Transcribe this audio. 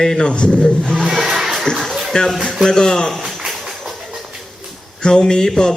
เนาะ ครับ แล้วก็เฮามีป้อ